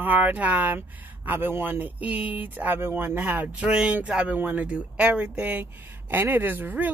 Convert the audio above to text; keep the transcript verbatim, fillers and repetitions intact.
Hard time. I've been wanting to eat. I've been wanting to have drinks. I've been wanting to do everything. And it is really